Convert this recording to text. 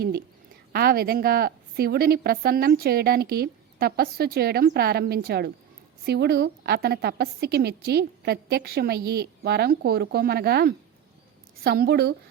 ఆ విధంగా శివుడిని ప్రసన్నం చేయడానికి తపస్సు చేయడం ప్రారంభించాడు. శివుడు అతని తపస్సుకి మెచ్చి ప్రత్యక్షమయ్యి వరం కోరుకోమనగా శంభుడు